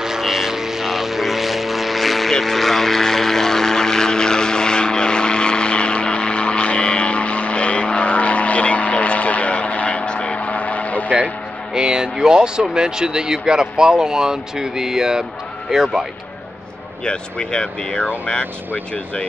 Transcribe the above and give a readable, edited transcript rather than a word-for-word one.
And we've two kits are out so far. One is in Arizona and the other one is in Canada. And they are getting close to the flying stage. Okay. And you also mentioned that you've got a follow-on to the Airbike. Yes, we have the Aeromax, which is a